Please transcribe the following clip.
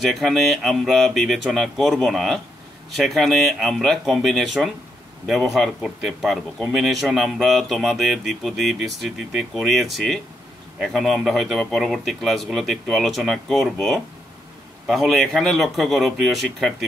যেখানে আমরা বিবেচনা করব না সেখানে আমরা কম্বিনেশন ব্যবহার করতে পারবো। কম্বিনেশন আমরা তোমাদের দ্বিপদী বিস্তৃতিতে করিয়েছি, এখনও আমরা হয়তো বা পরবর্তী ক্লাসগুলোতে একটু আলোচনা করব। তাহলে এখানে লক্ষ্য করো প্রিয় শিক্ষার্থী।